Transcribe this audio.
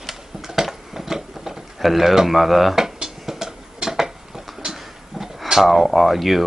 Hello, mother. How are you?